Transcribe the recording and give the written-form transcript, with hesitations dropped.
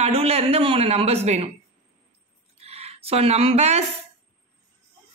நடுவில் இருந்து மூணு நம்பர்ஸ் வேணும். So numbers.